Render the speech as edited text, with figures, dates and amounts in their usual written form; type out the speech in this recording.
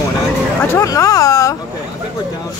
I don't know. Okay, I think we're down.